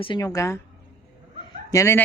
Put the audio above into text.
Gusto nyo ga? Yan na.